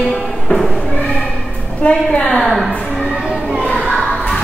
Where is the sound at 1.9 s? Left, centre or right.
Centre.